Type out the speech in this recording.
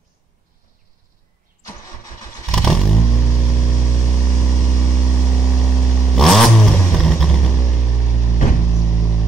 (no speech)